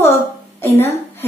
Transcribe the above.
Up in a